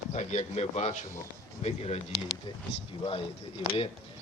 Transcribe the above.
Так як ми бачимо, ви і радієте, і співаєте, і ви.